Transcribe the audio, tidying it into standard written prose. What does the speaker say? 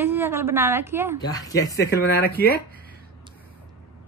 ऐसी शक्ल बना रखी है। क्या क्या शक्ल बना रखी है?